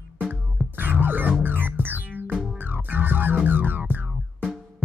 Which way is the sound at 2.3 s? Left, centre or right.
Centre.